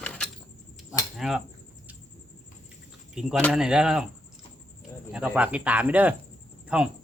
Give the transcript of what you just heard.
อ่ะนะครับ กินก่อนเท่าไหร่แล้วน้อง แล้วก็ฝากติดตามไปเด้อช่อง